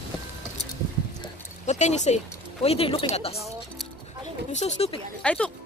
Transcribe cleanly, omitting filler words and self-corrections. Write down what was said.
What can you say? Why they looking at us? You're so stupid. I took.